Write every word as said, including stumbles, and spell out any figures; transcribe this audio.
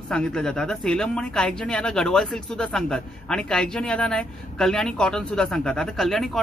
सांगितलं जातं. आता सेलम म्हणे काही जण याला गडवाल सिल्क सुद्धा सांगतात आणि काही जण याला नाही कल्याणी कॉटन सुद्धा सांगतात. आता कल्याणी कॉटन.